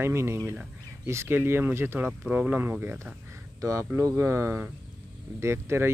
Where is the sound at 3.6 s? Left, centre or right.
Right.